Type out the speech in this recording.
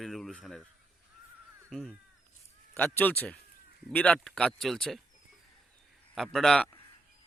রেভলিউশনের কাজ চলছে, বিরাট কাজ চলছে। আপনারা।